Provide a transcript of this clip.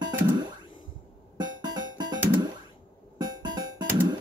(no speech)